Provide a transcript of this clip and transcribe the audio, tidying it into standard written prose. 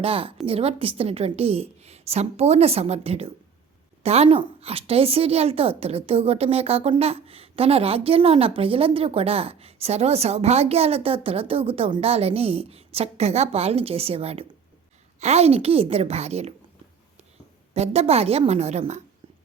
నిర్వర్తిస్తున్నటువంటి సంపూర్ణ సమర్థుడు. తాను అష్టైశ్వర్యాలతో తొలతూగటమే కాకుండా తన రాజ్యంలో ఉన్న ప్రజలందరూ కూడా సర్వ సౌభాగ్యాలతో తొలతూగుతూ ఉండాలని చక్కగా పాలన చేసేవాడు. ఆయనకి ఇద్దరు భార్యలు. పెద్ద భార్య మనోరమ.